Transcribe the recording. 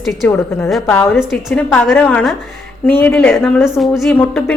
Stitch കൊടുക്കുന്നത്. അപ്പോൾ ആ ഒരു സ്റ്റിച്ചിന് പകരമാണ് നീഡിൽ നമ്മൾ സൂചി മുട്ടുപ്പിൻ.